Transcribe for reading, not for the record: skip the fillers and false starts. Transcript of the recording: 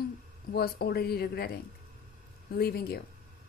Was already regretting leaving you.